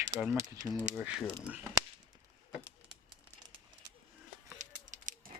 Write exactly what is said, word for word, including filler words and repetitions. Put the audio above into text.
Çıkarmak için uğraşıyorum.